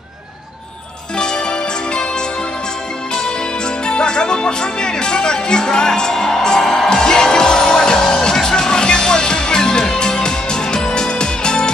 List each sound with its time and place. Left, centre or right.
1.1 s music: centre